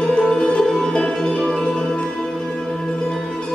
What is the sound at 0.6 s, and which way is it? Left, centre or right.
Music, centre.